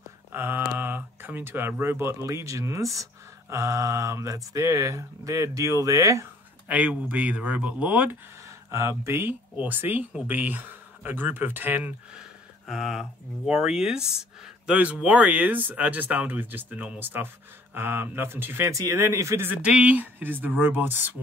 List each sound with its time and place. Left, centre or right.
0.3 s speech: right
6.7 s speech: centre
8.6 s speech: right
12.2 s speech: centre; by 18.7 s right
18.7 s speech: right
19.6 s speech: centre